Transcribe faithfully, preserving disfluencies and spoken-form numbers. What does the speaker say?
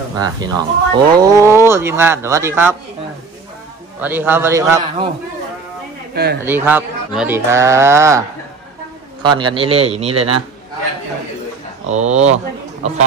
มาพี่น้อง โอ้ทีมงานสวัสดีครับ สวัสดีครับสวัสดีครับ สวัสดีครับสวัสดีครับ ค่อนกันเอเล่อย่างนี้เลยนะ โอ้เอา